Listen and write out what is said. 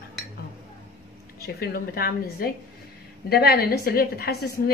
اهو شايفين اللون بتاعه عامل إزاي؟ ده بقى للناس اللي هي بتتحسس من.